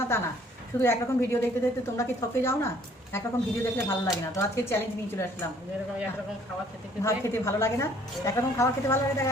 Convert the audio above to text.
তা না, শুধু একরকম ভিডিও দেখতে দেখতে তোমরা কি থকে যাও না? একরকম ভিডিও দেখলে ভালো লাগে না। তো আজকে চ্যালেঞ্জ নিয়ে চলে আসলাম। এরকম একরকম খাবার খেতে খেতে ভাত খেতে ভালো লাগে না, একরকম খাবার খেতে ভালো লাগে।